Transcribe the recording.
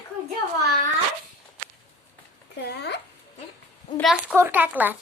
Koca var. Bakın. Biraz korkaklar.